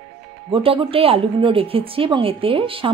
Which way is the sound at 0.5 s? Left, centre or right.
Centre.